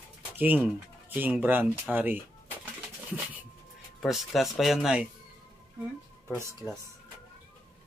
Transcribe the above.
King brand Hari. First class pa yan, Nay. Hmm? First class.